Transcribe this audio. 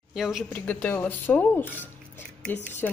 Я уже приготовила соус. Здесь все.